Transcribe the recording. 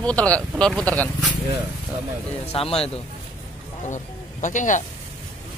Putar, telur putar kan? Iya, sama itu. Iya, sama itu. Telur. Pakai nggak?